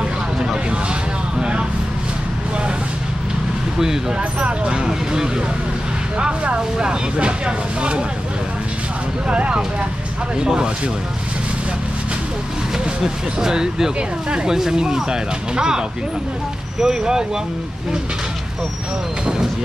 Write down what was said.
无这够健康。嗯。你几年做？你几年做？我欲60，我欲60岁啊！我你无偌少岁。所以你不管啥物年代人，拢做劳经工课。有啊。当时。